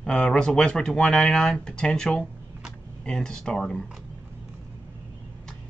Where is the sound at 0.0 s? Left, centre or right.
Centre.